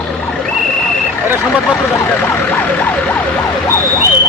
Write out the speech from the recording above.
এটা সংবাদপত্র।